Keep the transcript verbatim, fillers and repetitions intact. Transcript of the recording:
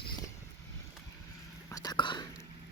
Отака.